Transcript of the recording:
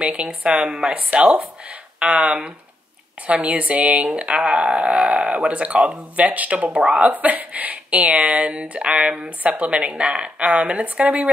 Making some myself. So I'm using, what is it called? Vegetable broth, and I'm supplementing that. And it's gonna be